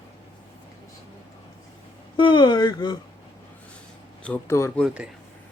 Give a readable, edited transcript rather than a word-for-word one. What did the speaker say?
झोप तर भरपूर येते.